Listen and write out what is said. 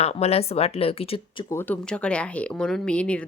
मला असं वाटलं की चिकू तुमच्याकडे आहे म्हणून मी.